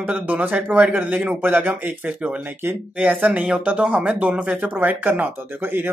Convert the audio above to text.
पे तो दोनों साइड प्रोवाइड करते, लेकिन ऊपर जाके हम एक फेस पे होगा, लेकिन तो ऐसा नहीं होता, तो हमें दोनों फेस पे प्रोवाइड करना होता है। देखो एरिया।